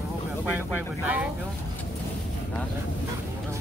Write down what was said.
Quay quay vườn này đúng không? Hả?